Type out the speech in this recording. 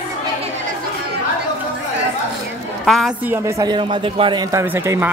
Ah, sí, hombre, salieron más de 40 veces que hay más.